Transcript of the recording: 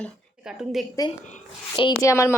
Cartoon দেখতে। এই যে আমার।